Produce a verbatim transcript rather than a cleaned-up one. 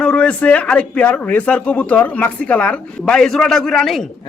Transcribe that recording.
রয়েছে আরেক pair racer কবুতর, মাক্সি কালার। বা এই জোড়াটা কি রানিং?